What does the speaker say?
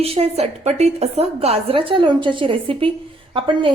अतिशय चटपटीत असं गाजराच्या लोणच्याची रेसिपी आपण.